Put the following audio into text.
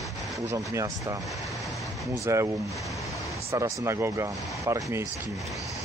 Urząd Miasta, Muzeum, Stara Synagoga, Park Miejski.